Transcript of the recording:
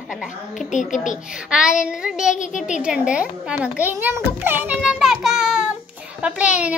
കണ്ട, കിട്ടി കിട്ടി. ആനനെ റെഡിയാക്കി കിട്ടിയിട്ടുണ്ട്. ഇനി നമുക്ക് പ്ലെയിനിനെ ഉണ്ടാക്കാം. അപ്പോൾ പ്ലെയിനിന്.